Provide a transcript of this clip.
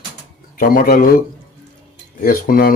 టమాటాలు వేసుకున్నాను.